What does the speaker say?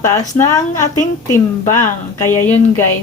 Taas na ang ating timbang. Kaya yun guys.